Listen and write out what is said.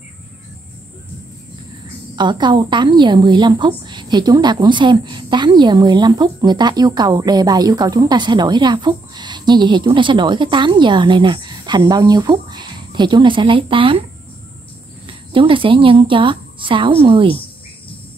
Ở câu 8 giờ 15 phút thì chúng ta cũng xem 8 giờ 15 phút người ta yêu cầu, đề bài yêu cầu chúng ta sẽ đổi ra phút. Như vậy thì chúng ta sẽ đổi cái 8 giờ này nè thành bao nhiêu phút, thì chúng ta sẽ lấy 8, chúng ta sẽ nhân cho 60.